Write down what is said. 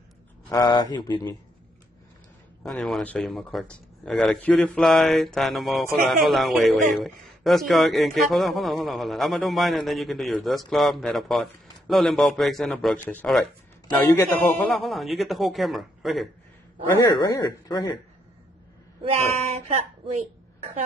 He beat me. I don't even want to show you my cards. I got a Cutiefly, Tynamo. Hold on, wait. Duskull, Inkay. Hold on. I'm gonna do mine and then you can do yours. Dusclops, Metapod, Alolan Vulpix, and a Bruxish. Alright. Now you get the whole, hold on. You get the whole camera. Right here. Right here, right here, right here. Wait.